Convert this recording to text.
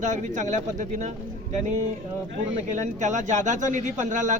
अगदी चांगल्या पद्धतीनं त्यांनी पूर्ण केलं आणि त्याला जादाचा निधी 15 लाख.